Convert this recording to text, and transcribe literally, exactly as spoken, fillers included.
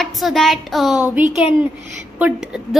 So that uh, we can put the